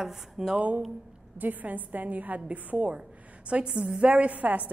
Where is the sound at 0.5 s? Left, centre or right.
Right.